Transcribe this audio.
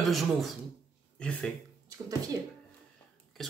Je m'en fous. J'ai fait. Tu es comme ta fille, elle. Qu'est-ce